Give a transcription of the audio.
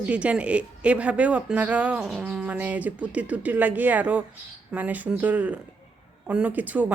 Design এভাবেও আপনারা মানে যে পুঁতি তুটি লাগিয়ে আরও মানে সুন্দর অন্য কিছু।